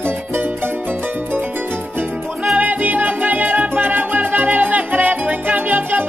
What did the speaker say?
Unos vecinos cayeron para guardar el decreto, en cambio que